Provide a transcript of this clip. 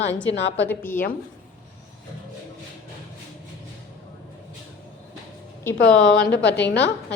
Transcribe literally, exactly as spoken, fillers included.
அஞ்சு நாற்பது பிஎம். இப்போ வந்து பார்த்திங்கன்னா.